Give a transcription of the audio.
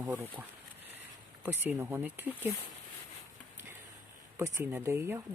Року. Постійно гонить квітки, постійно дає ягоди.